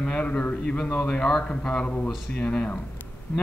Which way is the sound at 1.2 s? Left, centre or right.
Centre.